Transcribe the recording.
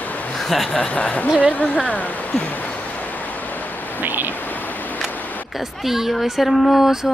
De verdad. El castillo es hermoso.